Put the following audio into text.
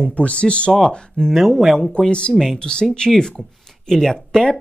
Por si só, não é um conhecimento científico. Ele até